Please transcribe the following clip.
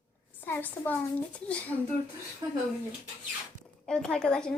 Servis tabağını getir. Dur dur, ben alayım. Evet arkadaşlar.